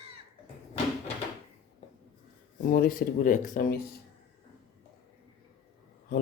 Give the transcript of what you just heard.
মরিচের গুঁড়ো 1 চামচ।